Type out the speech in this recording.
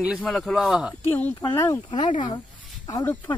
ઇંગ્લિશમાં લખેલું આવે. તે હું ફોન લાવ્યો, ફોન આવડો ફોન.